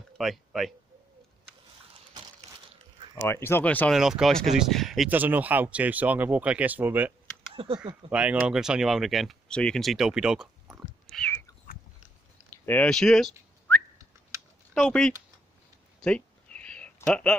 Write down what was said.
Bye, bye. Alright, he's not going to turn it off, guys, because he doesn't know how to, so I'm going to walk like this for a bit. Right, hang on, I'm going to turn you around again so you can see Dopey Dog. There she is. Dopey. See?